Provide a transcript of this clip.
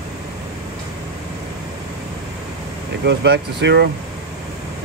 It goes back to zero.